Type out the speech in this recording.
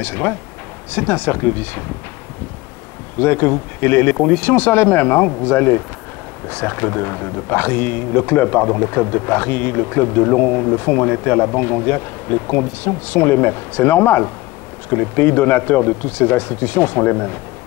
Mais c'est vrai, c'est un cercle vicieux. Vous avez que vous, et les conditions sont les mêmes. Hein. Vous allez, le cercle de Paris, le club, pardon, le club de Paris, le club de Londres, le Fonds monétaire, la Banque mondiale, les conditions sont les mêmes. C'est normal, parce que les pays donateurs de toutes ces institutions sont les mêmes.